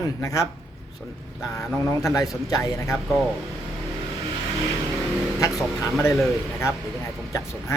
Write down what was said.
นะครับ น้องๆท่านใดสนใจนะครับ ก็ ทักสอบถามมาได้เลยนะครับเดี๋ยวยังไงผมจัดส่งให้